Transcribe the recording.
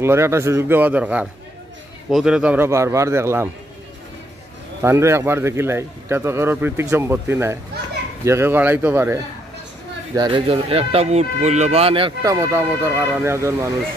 হকলরে একটা সুযোগ দেওয়া দরকার। বহুতরে তো আমরা বারবার দেখলাম, তানরে একবার দেখিলাই। ইটা তো কেউরর পৈতৃক সম্পত্তি নায়, যে কেউ খাড়াইতো পারে। যার একজন একটা ভোট মূল্যবান, একটা মতামতর কারণে একজন মানুষ।